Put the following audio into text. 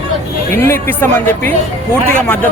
ఇండ్లు ఇప్పిస్తామని చెప్పి పూర్తిగా మద్దతు.